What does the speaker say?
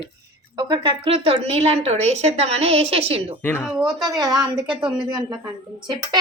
ఒక కకృతోడు నీలాంటోడు వేసేద్దామని వేసేసిండు. నేనా? ఆమె పోతుంది కదా, అందుకే 9 గంటలకు అంటుంది చెప్పే.